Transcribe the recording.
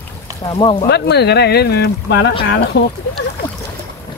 ตามองบ่ เบิดมือก็ได้เลยนะ บาทละ 5 ละ 6